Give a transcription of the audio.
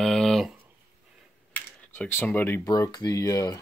It's like somebody broke the